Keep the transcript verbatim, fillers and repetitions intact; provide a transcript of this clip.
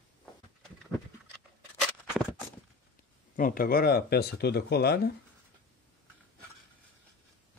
Pronto, agora a peça toda colada.